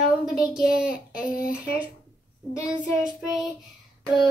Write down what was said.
Now I'm gonna get this hairspray.